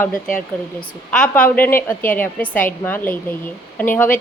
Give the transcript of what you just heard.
Powder તૈયાર કરી લઈશું. આ પાવડરને અત્યારે આપણે સાઈડમાં લઈ લઈએ અને હવે.